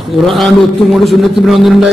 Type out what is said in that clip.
ഖുർആൻ ഒത്തും കൊണ്ട് സുന്നത്ത് പിന്നെ ഒന്നിനുണ്ടായി.